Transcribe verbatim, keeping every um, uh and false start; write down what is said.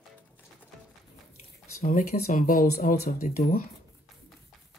So I'm making some balls out of the dough.